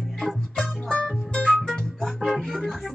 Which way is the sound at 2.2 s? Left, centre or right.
Centre.